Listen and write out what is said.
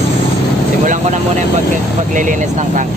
Simulan ko na muna yung paglilinis ng tangke.